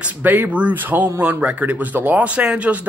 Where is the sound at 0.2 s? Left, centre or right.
Right.